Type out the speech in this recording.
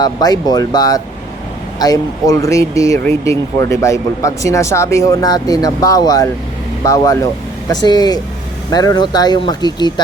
Bible, but I'm already reading for the Bible. Pag sinasabi ho natin na bawal, bawal ho. Kasi meron ho tayong makikita.